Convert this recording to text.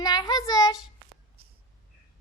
Hazır.